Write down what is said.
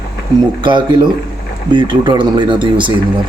3/4 kilo ബീട്രൂട്ടാണ് നമ്മളിതിനകത്ത് use ചെയ്യുന്നത്.